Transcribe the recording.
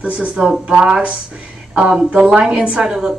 This is the box. The line inside of the